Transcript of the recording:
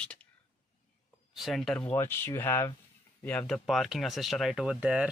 Center watch you have. We have the parking assistant right over there.